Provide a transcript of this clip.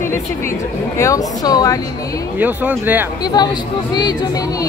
Esse vídeo. Eu sou a Lili. E eu sou o André. E vamos pro vídeo, meninos.